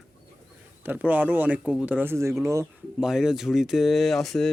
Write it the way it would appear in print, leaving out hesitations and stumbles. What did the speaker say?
তারপর আরও অনেক কবুতর আছে যেগুলো বাইরে ঝুড়িতে আছে।